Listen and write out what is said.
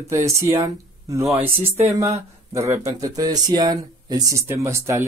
Te decían no hay sistema, de repente te decían el sistema está